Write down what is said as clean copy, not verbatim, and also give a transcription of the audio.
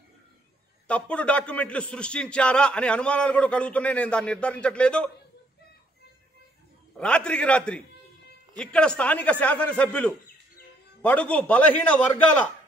తప్పుడు డాక్యుమెంట్లు సృష్టించారా అనే అనుమానాలు కూడా కలుగుతున్నాయి. నేను దాన్ని నిర్ధారించట్లేదు. రాత్రికి రాత్రి ఇక్కడ స్థానిక శాసనసభ్యులు బడుగు బలహీన వర్గాల